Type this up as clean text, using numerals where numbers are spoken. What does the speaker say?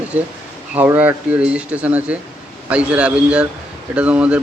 আছে, Howrah RTO registration আছে। 22-এর Avenger, এটা তোমাদের।